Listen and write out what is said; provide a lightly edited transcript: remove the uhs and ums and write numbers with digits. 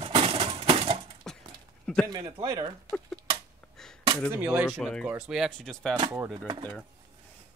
10 minutes later, That is horrifying. simulation, of course. We actually just fast forwarded right there.